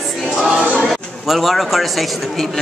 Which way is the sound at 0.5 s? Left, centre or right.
Right.